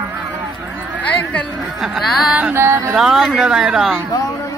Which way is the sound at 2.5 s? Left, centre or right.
Right.